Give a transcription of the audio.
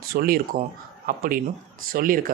சொல்லியிருக்கோம் அப்படின்னு சொல்லியிருக்காங்க.